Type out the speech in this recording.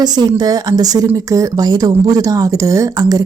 சேர்ந்த அந்த சிறுமிக்கு வயது 9 தான் ஆகுது. அங்க.